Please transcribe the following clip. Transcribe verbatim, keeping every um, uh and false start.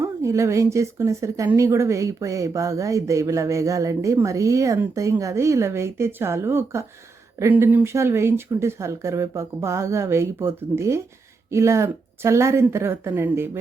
ఇలా వేయించేసుకునేసరికి అన్నీ కూడా వేగిపోయాయి బాగా. ఇది ఇలా వేగాలండి, మరీ అంత ఏం కాదు, ఇలా వేగితే చాలు. ఒక రెండు నిమిషాలు వేయించుకుంటే చాలు, కరివేపాకు బాగా వేగిపోతుంది. ఇలా చల్లారిన తర్వాతనండి.